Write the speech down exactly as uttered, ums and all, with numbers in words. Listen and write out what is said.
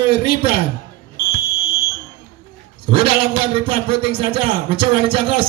Ripan. Sudah lakukan Ripan, puting saja, mencoba dijangkau.